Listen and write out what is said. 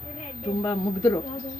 ತುಂಬ ಮುಗ್ಧರು.